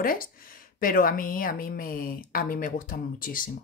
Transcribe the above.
Pero a mí me gustan muchísimo.